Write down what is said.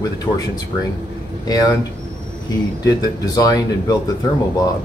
with a torsion spring, and he did the designed and built the Thermobob.